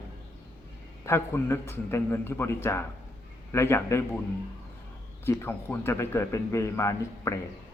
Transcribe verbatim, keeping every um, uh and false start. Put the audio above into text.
ถ้าคุณนึกถึงแต่เงินที่บริจาค และอยากได้บุญ จิตของคุณจะไปเกิดเป็นเวมานิกเปรต